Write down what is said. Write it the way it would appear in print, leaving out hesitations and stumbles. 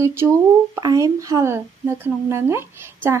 ជូរផ្អែមហឹរនៅក្នុងហ្នឹងណាចា។